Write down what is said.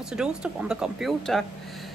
To do stuff on the computer.